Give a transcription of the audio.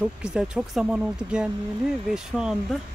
Çok güzel, çok zaman oldu gelmeyeli ve şu anda.